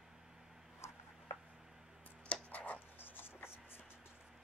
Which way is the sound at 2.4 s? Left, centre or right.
Left.